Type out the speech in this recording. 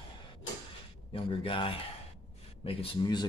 Younger guy making some music.